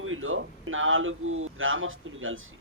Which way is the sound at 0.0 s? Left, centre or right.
Right.